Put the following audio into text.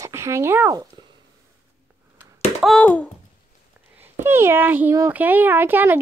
Hang out. Oh! Hey, you okay? I kind of